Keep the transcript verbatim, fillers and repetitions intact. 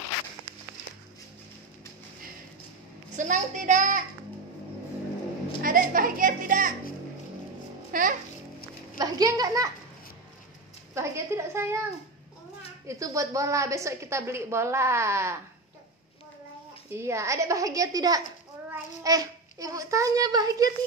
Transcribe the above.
Senang tidak? Adek bahagia tidak? Hah? Bahagia nggak, nak? Bahagia tidak, sayang? Itu buat bola, besok kita beli bola. Iya, adek bahagia tidak? Eh, ibu tanya bahagia tidak?